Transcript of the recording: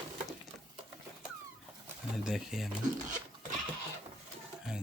দেখি আমি।